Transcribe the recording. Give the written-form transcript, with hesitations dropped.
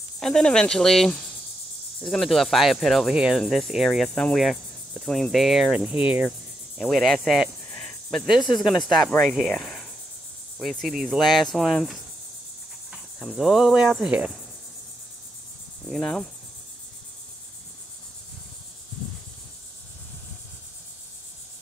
And then eventually, it's going to do a fire pit over here in this area somewhere between there and here and where that's at. But this is going to stop right here. Where you see these last ones, comes all the way out to here. You know?